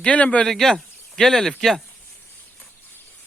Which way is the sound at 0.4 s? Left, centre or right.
Centre.